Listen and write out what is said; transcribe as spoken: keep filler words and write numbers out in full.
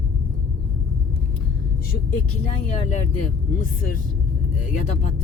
Şu ekilen yerlerde mısır ya da patlıcan.